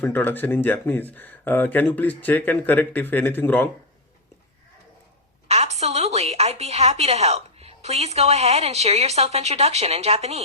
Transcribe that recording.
Introduction in Japanese. Can you please check and correct if anything wrong? Absolutely. I'd be happy to help. Please go ahead and share your self introduction in Japanese.